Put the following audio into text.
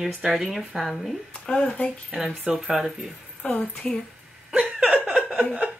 You're starting your family. Oh, thank you. And I'm so proud of you. Oh, tear.